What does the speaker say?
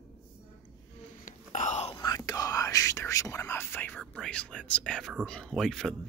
Oh my gosh, there's one of my favorite bracelets ever. Wait for